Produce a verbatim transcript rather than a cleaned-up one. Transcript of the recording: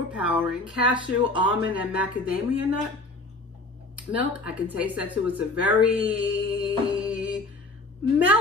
Overpowering. Cashew, almond, and macadamia nut milk. I can taste that too. It's a very mellow.